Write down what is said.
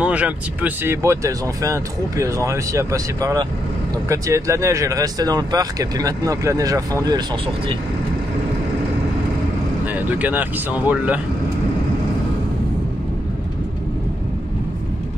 Mangé un petit peu ces bottes, elles ont fait un trou puis elles ont réussi à passer par là. Donc quand il y avait de la neige, elles restaient dans le parc et puis maintenant que la neige a fondu, elles sont sorties. Il y a deux canards qui s'envolent là.